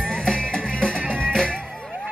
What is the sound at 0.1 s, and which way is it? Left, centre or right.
Music, centre.